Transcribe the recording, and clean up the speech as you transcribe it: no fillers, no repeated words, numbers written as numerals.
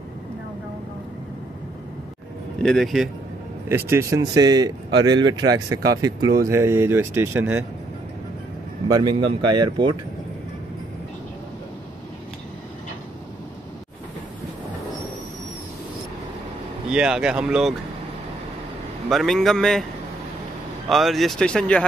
ये देखिए स्टेशन से और रेलवे ट्रैक से काफ़ी क्लोज है ये जो स्टेशन है बर्मिंघम का एयरपोर्ट। ये आ गए हम लोग बर्मिंघम में और ये स्टेशन जो है।